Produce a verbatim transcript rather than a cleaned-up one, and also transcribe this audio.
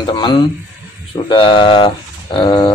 Teman-teman sudah eh,